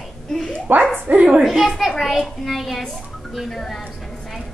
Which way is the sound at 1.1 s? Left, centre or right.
Right.